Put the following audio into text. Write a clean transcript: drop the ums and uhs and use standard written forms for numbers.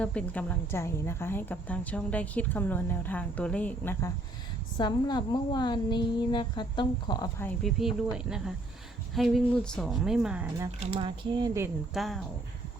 อเป็นกำลังใจนะคะ ให้กับทางช่องได้คิดคำนวณแนวทางตัวเลขนะคะ สำหรับเมื่อวานนี้นะคะ ต้องขออภัยพี่ๆด้วยนะคะ ให้วิ่งรุ่น2ไม่มานะคะ มาแค่เด่น9